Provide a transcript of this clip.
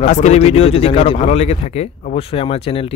আজকের এই ভিডিও যদি কারো ভালো লেগে থাকে অবশ্যই আমার চ্যানেলটি।